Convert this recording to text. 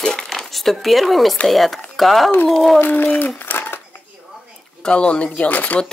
Что первыми стоят колонны. Колонны где у нас? Вот.